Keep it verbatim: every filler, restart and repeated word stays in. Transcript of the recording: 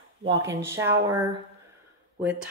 Walk-in shower with